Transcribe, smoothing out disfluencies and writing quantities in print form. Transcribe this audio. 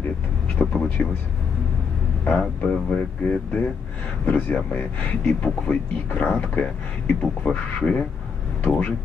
Что получилось? А, Б, В, Г, Д. Друзья мои, и буква И краткая, и буква Ш тоже.